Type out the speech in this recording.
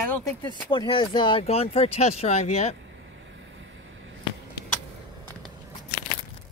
I don't think this one has gone for a test drive yet.